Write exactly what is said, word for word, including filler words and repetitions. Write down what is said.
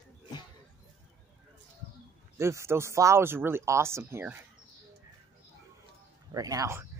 Those flowers are really awesome here right now.